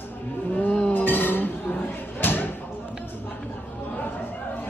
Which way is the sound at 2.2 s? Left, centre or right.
Left.